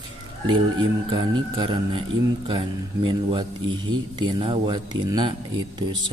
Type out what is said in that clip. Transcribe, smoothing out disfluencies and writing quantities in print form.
Lil imkani karena imkan min watihi tina watina itu.